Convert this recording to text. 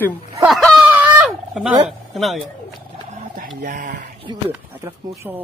Kenal ya? Kenal ya? Cah ya, yuk lho, tak kira musuh.